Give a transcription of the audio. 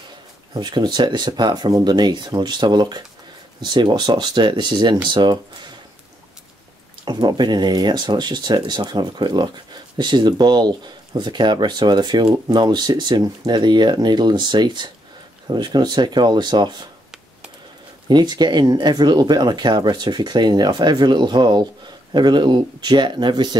I'm just going to take this apart from underneath and we'll just have a look and see what sort of state this is in. So I've not been in here yet, so let's just take this off and have a quick look. This is the bowl of the carburettor where the fuel normally sits in near the needle and seat. So I'm just going to take all this off. You need to get in every little bit on a carburettor if you're cleaning it off, every little hole, every little jet and everything.